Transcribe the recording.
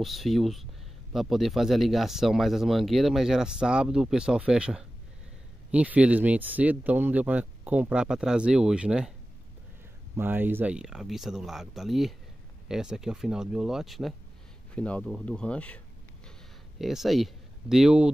Os fios para poder fazer a ligação mais as mangueiras, mas era sábado, o pessoal fecha infelizmente cedo, então não deu para comprar para trazer hoje, né? Mas aí, a vista do lago tá ali. Essa aqui é o final do meu lote, né? Final do rancho. É isso aí. Deu.